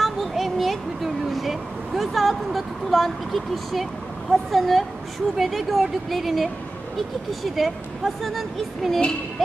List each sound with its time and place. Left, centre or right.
0.0 s vehicle: centre
4.3 s a woman's voice: centre